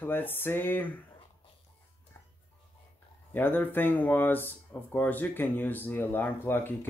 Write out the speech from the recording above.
Let's see. The other thing was, of course, you can use the alarm clock. You